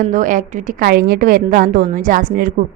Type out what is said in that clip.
എന്തോ ആക്ടിവിറ്റി കഴിഞ്ഞിട്ട് വരുന്നതാണെന്ന് തോന്നുന്നു. ജാസ്മിൻ ഒരു കുപ്പി.